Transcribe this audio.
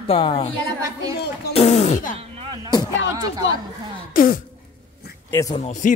Eso no sirve.